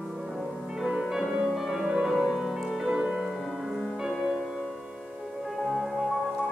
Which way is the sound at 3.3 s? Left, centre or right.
Centre.